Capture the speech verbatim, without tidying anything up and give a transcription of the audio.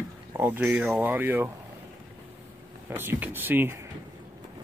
All J L Audio, as you can see.